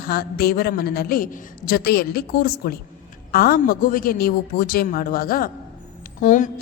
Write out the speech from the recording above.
ದೇವರ ಮನೆಯಲ್ಲಿ ಜೊತೆಯಲ್ಲಿ ಕೂರಿಸ್ಕೊಳ್ಳಿ. ಆ ಮಗುವಿಗೆ ನೀವು ಪೂಜೆ ಮಾಡುವಾಗ ಓಂ.